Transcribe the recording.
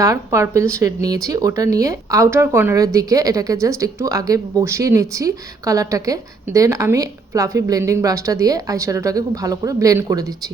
Dark purple shade নিয়েছি, ওটা নিয়ে আউটার কর্নারের দিকে এটাকে জাস্ট একটু আগে বসিয়ে নিচ্ছি কালারটাকে। দেন আমি ফ্লাফি ব্লেন্ডিং ব্রাশটা দিয়ে আইশ্যাডোটাকে খুব ভালো করে ব্লেন্ড করে দিচ্ছি।